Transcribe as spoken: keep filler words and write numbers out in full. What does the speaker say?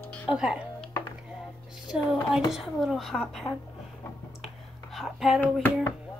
Okay, so I just have a little hot pad, hot pad over here.